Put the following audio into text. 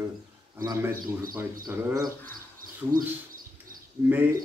Hammamet dont je parlais tout à l'heure, Sousse, mais